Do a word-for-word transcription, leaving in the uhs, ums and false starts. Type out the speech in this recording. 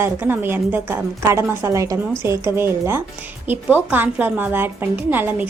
இருக்குது. நம்ம எந்த க கடை மசாலா ஐட்டமும் சேர்க்கவே இல்லை. இப்போது கார்ன்ஃப்ளவர் மாவு ஆட் பண்ணிட்டு நல்லா மிக்ஸ்.